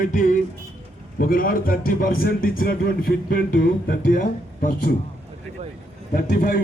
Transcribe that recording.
పెట్టి ఒకనాడు 30% ఇచ్చినటువంటి ఫిట్మెంట్ 30 35.